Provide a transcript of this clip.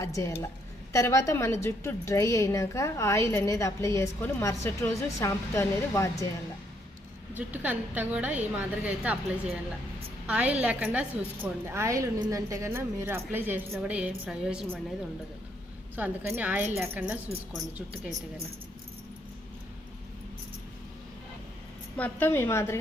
చేయాలి. తర్వాత మన జుట్టు డ్రై అయినాక ఆయిల్ అనేది అప్లై చేసుకొని మరుసటి రోజు షాంపూతో అనేది వాష్ చేయాలి. జుట్టుకు అంతా కూడా ఈ మాదిరిగా అయితే అప్లై చేయాలి. ఆయిల్ లేకుండా చూసుకోండి. ఆయిల్ ఉన్నిందంటే కన్నా మీరు అప్లై చేసినా కూడా ఏం ప్రయోజనం అనేది ఉండదు. సో అందుకని ఆయిల్ లేకుండా చూసుకోండి జుట్టుకైతే కన్నా. మొత్తం ఈ మాదిరిగా.